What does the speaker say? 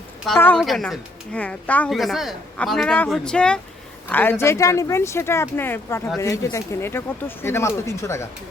তা হবে না। হ্যাঁ, তা হবে না। আপনারা হচ্ছে যেটা নেবেন সেটা আপনি পাঠাবেন। এই যে দেখেন, এটা কত সুন্দর। এটা মাত্র 300 টাকা।